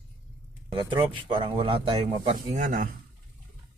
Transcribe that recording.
Mga trops, parang wala tayong maparkingan ah.